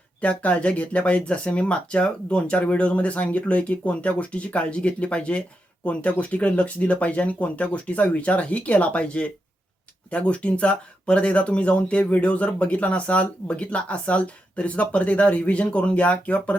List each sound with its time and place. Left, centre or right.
0.2 s speech: left